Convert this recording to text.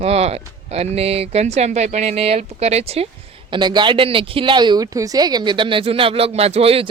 હા, અને ઘનશ્યામભાઈ પણ એને હેલ્પ કરે છે અને ગાર્ડનને ખીલાવી ઉઠ્યું છે, કેમ કે તમને જૂના બ્લોગમાં જોયું જ.